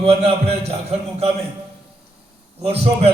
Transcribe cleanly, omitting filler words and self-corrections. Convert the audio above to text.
ભગવાનના આપણે ઝાખર મુકામે વર્ષો પહેલા.